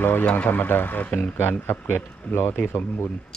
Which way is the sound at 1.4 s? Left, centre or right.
Left.